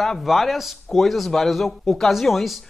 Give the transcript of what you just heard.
Várias coisas, várias ocasiões.